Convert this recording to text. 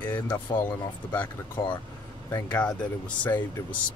It ended up falling off the back of the car. Thank God that it was saved. It was